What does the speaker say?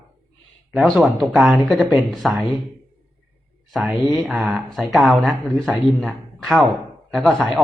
แล้วส่วนตรงกลางนี้ก็จะเป็นสายกาวนะหรือสายดินนะเข้าแล้วก็สายอ